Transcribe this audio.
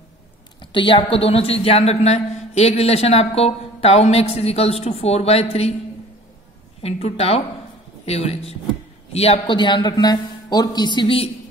तो ये आपको दोनों चीज ध्यान रखना है। एक रिलेशन आपको tau max is equals to 4/3 into tau average, ये आपको ध्यान रखना है। और किसी भी